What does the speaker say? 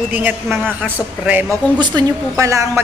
Buding at mga kasupremo, kung gusto niyo po pala ang